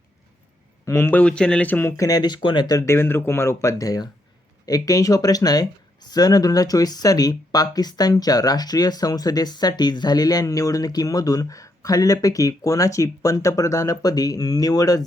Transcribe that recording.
मुंबई उच्च न्यायालयाचे मुख्य न्यायाधीश कोण आहे? तर देवेंद्र कुमार उपाध्याय. 81वा प्रश्न आहे, सन 2024 साली पाकिस्तानच्या राष्ट्रीय संसदेसाठी झालेल्या निवडणुकीमधून खालीलपैकी कोणाची पंतप्रधानपदी निवड?